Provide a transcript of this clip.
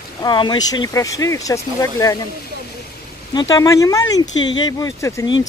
А, мы еще не прошли их, сейчас мы заглянем. Но там они маленькие, ей будет это не.